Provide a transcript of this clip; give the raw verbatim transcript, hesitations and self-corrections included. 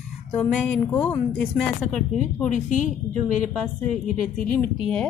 तो मैं इनको इसमें ऐसा करती हूँ, थोड़ी सी जो मेरे पास ये रेतीली मिट्टी है।